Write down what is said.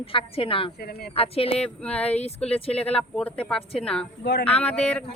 থাকছে না, আর ছেলে স্কুলে ছেলেগুলা পড়তে পারছে না। আমাদের।